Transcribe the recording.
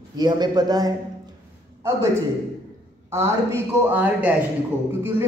ये हमें पता है। अब बच्चे RP को R dash लिखो, क्योंकि उन्होंने।